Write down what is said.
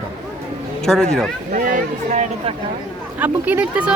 ছোট জিরাফ। আব্বু কি দেখতেছো?